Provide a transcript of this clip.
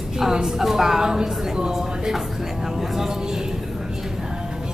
About, let me calculate.